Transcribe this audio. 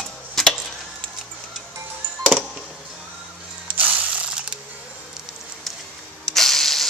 (no speech)